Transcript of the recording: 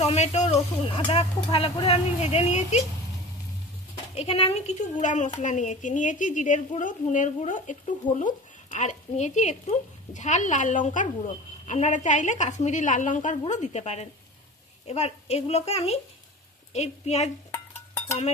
Tomato, রসুন, আদা খুব ভালো করে আমি ভেজে নিয়েছি। এখানে আমি কিছু গুঁড়া মশলা নিয়েছি জিরের গুঁড়ো, ধনের গুঁড়ো, একটু হলুদ, আর নিয়েছি একটু ঝাল লাল লঙ্কার গুঁড়ো। আপনারা চাইলে কাশ্মীরি লাল লঙ্কার গুঁড়ো দিতে পারেন। এবার এগুলোকে আমি এই পেঁয়াজ টমেটো।